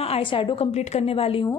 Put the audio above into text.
Eye shadow complete करने वाली हूँ।